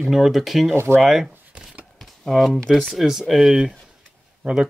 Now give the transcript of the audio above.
Ignore the King of Rye. This is a rather